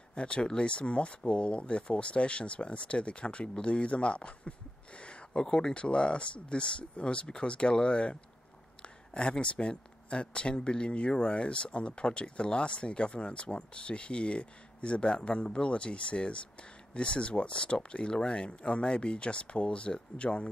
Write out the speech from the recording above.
To at least mothball their four stations, but instead the country blew them up. According to Last, this was because Galileo, having spent 10 billion euros on the project, the last thing governments want to hear is about vulnerability, he says. This is what stopped eLorraine, or maybe just paused it. John.